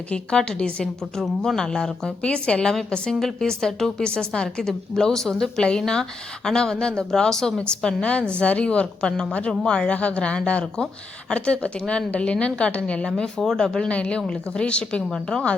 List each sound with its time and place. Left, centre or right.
0.1 s a woman's voice: centre
15.1 s a woman's voice: centre